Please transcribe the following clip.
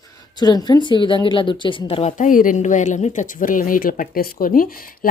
చూడండి ఫ్రెండ్స్, ఈ విధంగా ఇట్లా దుడిచేసిన తర్వాత ఈ రెండు వైర్లను ఇట్లా చివరిలను ఇట్లా పట్టేసుకొని.